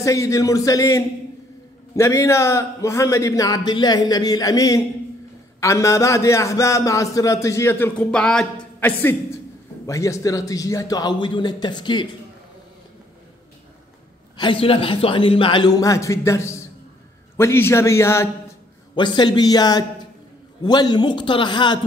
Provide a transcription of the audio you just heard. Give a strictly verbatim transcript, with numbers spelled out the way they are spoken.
سيد المرسلين نبينا محمد بن عبد الله النبي الأمين. أما بعد يا أحباب، مع استراتيجية القبعات الست، وهي استراتيجية تعودنا التفكير، حيث نبحث عن المعلومات في الدرس والإيجابيات والسلبيات والمقترحات.